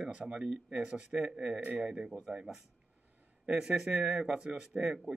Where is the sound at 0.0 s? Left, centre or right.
Centre.